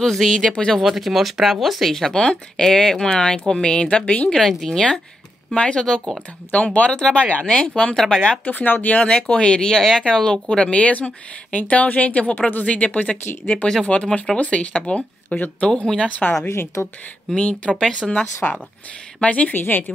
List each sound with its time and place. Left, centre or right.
0.0 s speech: centre
0.7 s speech: centre; by 4.3 s left
4.3 s speech: centre
5.6 s speech: left
8.5 s speech: left; by 10.4 s centre
10.5 s speech: left
16.1 s speech: left
17.5 s a woman's voice: left